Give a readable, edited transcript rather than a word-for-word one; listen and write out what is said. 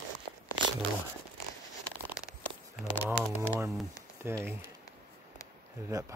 So, been a long, warm day. Headed up.